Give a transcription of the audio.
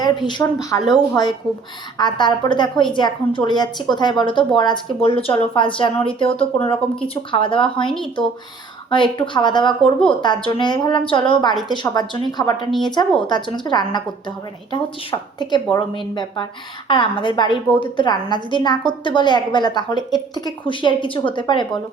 আর ভীষণ ভালোও হয় খুব। আর তারপরে দেখো এই যে এখন চলে যাচ্ছি কোথায় বলো তো, বর আজকে বললো চলো 1 জানুয়ারিতেও তো কোনো রকম কিছু খাওয়া দাওয়া হয়নি, তো একটু খাওয়া দাওয়া করবো, তার জন্যে ভাবলাম চলো বাড়িতে সবার জন্যই খাবারটা নিয়ে যাবো, তার জন্য আজকে রান্না করতে হবে না। এটা হচ্ছে সব থেকে বড় মেন ব্যাপার। আর আমাদের বাড়ির বউদের তো রান্না যদি না করতে বলে একবেলা, তাহলে এর থেকে খুশি আর কিছু হতে পারে বলো?